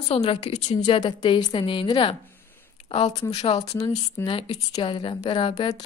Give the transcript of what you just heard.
Sonrakı üçüncü ədəd deyirsə, nə edirəm? 66-nın üstünə 3 gəlirəm. Bərabərdir.